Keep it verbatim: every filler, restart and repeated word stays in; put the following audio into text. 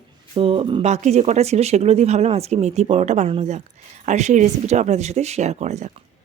তো বাকি যে কটা ছিল সেগুলো দিয়ে ভাবলাম আজকে মেথি পরোটা বানানো যাক, আর সেই রেসিপিটাও আপনাদের সাথে শেয়ার করা যাক।